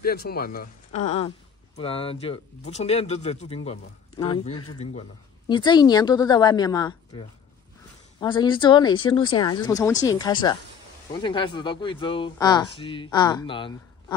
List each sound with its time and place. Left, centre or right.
0.0 s speech: left; by 4.6 s centre
4.6 s speech: left
5.5 s speech: centre